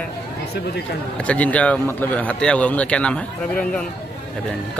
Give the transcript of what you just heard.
अच्छा, जिनका मतलब हत्या हुआ उनका क्या नाम है? रविरंजन। रविरंजन।